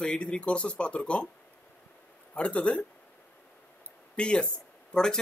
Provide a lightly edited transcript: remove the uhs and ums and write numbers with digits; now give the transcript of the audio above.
83 courses பார்த்துருக்கோம். அடுத்தது PS production.